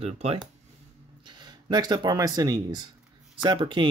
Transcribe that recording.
To play. Next up are my Cinnies. Zapper King.